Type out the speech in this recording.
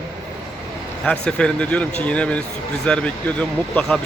Her seferinde diyorum ki yine beni sürprizler bekliyor diyorum. Mutlaka bir